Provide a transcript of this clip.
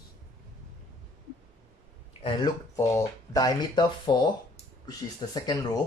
And look for diameter 4, which is the second row.